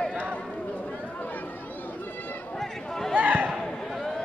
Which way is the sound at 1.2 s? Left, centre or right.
Left.